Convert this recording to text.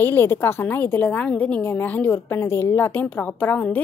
File எதுக்காகனா இதில் தான் வந்து நீங்கள் மெஹந்தி ஒர்க் பண்ணது எல்லாத்தையும் ப்ராப்பராக வந்து.